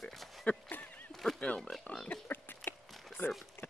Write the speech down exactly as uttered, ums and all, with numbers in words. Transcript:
Her helmet on. Her